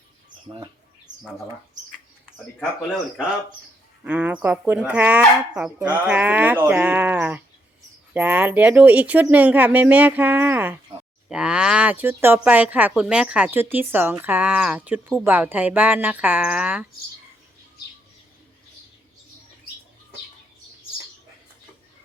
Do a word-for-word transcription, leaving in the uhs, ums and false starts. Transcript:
มา มาครับมา สวัสดีครับมาเร็วสวัสดีครับ อ่าขอบคุณครับ ขอบคุณครับจ้า จ้าเดี๋ยวดูอีกชุดหนึ่งค่ะแม่แม่ๆค่ะ จ้าชุดต่อไปค่ะ คุณแม่ค่ะ ชุดที่สองค่ะ ชุดผู้บ่าวไทยบ้านนะคะ